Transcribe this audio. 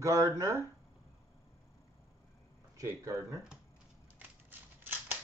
Gardiner. Jake Gardiner.